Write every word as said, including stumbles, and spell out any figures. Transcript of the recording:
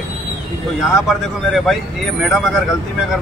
तो यहाँ पर देखो मेरे भाई, ये मैडम अगर गलती में अगर।